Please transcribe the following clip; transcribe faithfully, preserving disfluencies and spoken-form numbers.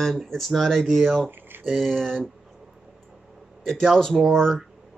It's not ideal, and it delves more.